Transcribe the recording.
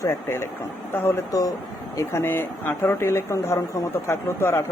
একটা ইলেকট্রন। তাহলে তো এখানে 18টি ইলেকট্রন ধারণ ক্ষমতা থাকলেও তো আর 18।